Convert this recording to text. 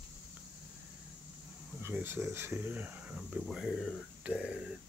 That's what it says here. Beware dead.